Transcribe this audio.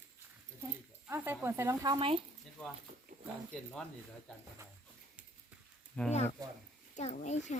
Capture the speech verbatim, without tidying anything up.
อ้าวใส่ฝนใส่รองเท้าไหม เห็นว่าการเต้นนอนนี่เหรออาจารย์ก็ได้ ครับ จะไม่ใช่